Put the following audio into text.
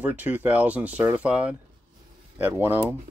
Over 2,000 certified at 1 ohm.